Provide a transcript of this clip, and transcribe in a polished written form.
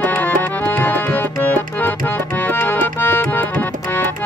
(no speech)